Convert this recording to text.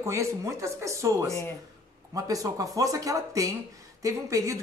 Conheço muitas pessoas. Uma pessoa com a força que ela tem, teve um período.